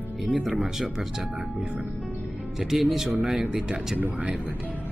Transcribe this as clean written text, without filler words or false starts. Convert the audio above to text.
Ini termasuk perchat aquifer. Jadi ini zona yang tidak jenuh air tadi.